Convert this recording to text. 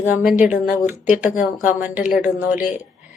Comment ഇടുന്ന വൃത്തിയിട്ട കമന്റെല്ലാം ഇടുന്നോല്.